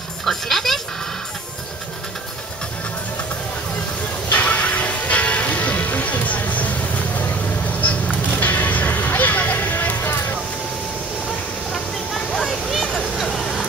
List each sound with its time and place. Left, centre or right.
0.2 s music: centre
4.3 s music: left
8.3 s music: left
12.4 s a sound: centre
13.3 s vehicle: centre